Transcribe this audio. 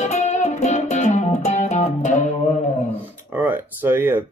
Alright, so yeah,